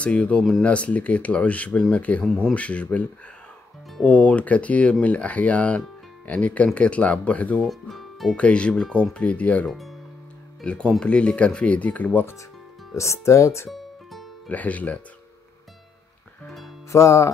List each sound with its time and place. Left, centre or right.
0.0 s speech: centre
7.6 s speech: centre
8.4 s speech: centre
9.7 s speech: centre
10.6 s speech: centre
12.9 s speech: left
13.7 s music: centre
14.5 s speech: centre
16.9 s speech: left